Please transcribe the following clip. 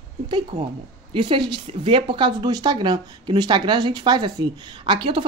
Não tem como. Isso a gente vê por causa do Instagram, que no Instagram a gente faz assim. Aqui eu tô